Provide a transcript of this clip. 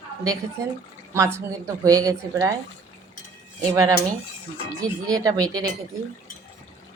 দেখেছেন মাছ কিন্তু হয়ে গেছে প্রায়। এবার আমি যে জিরেটা বেটে রেখেছি।